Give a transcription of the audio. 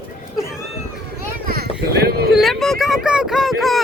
লেবু খাও খাও খাও খাও।